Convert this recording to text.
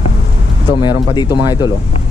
Ito, meron pa dito mga idol oh.